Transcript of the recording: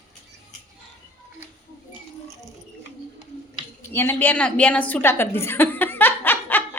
એને બેના બેના છૂટા કરી દીધા.